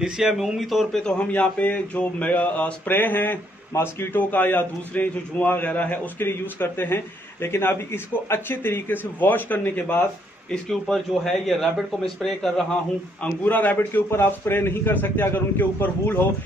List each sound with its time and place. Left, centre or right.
0.0 s speech: centre
0.9 s speech: centre
2.9 s a man's voice: left
4.2 s a man's voice: left
10.5 s a man's voice: centre
13.2 s a man's voice: left